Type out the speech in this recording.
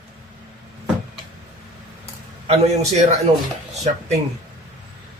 Ano yung sira nun? Shafting.